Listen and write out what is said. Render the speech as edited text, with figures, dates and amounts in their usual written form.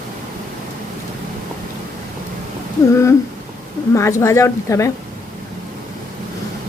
মাছ ভাজাও দিতে হবে।